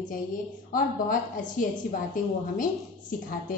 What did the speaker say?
चाहिए और बहुत अच्छी अच्छी बातें वो हमें सिखाते।